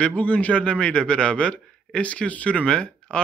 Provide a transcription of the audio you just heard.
Ve bu güncelleme ile beraber eski sürüme